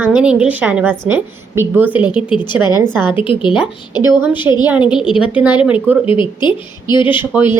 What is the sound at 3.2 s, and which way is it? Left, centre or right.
Speech, left.